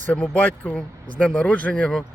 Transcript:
Своєму батьку з днем народження його.